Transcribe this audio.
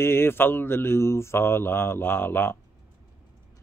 Fa la loo, fa la la la.